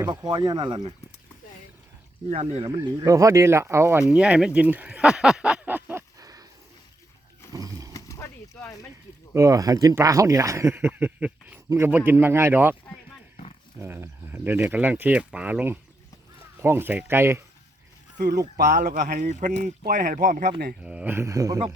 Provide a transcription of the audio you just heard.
ปลาคอเนี่ยนั่นล่ะนะ นี่ยันนี่แหละมันหนี เออพอดีละเอาอันเนี้ยให้มันกิน พอดีตัวให้มันกิน เออให้กินปลาเฮานี่ล่ะ มันก็บ่กินมาง่ายดอก เออเดี๋ยวนี้กำลังเทปลาลงคล้องใส่ไก่ ซื้อลูกปลาแล้วก็ให้เพิ่นปล่อยให้พร้อมครับนี่ เออ เพิ่นมา